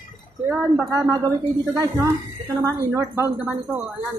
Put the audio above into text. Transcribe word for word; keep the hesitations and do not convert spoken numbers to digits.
So yun, baka magawi kayo dito guys, no? Ito naman ay northbound naman ito. Ayan.